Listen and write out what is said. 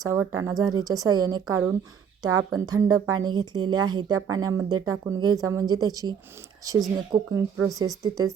वाटाणा झारीच्या साहाय्याने काढून त्या आपण थंड पाणी घेतलेले आहे त्या पाण्यामध्ये टाकून घ्यायचा, म्हणजे त्याची शिजणे कुकिंग प्रोसेस तिथेच.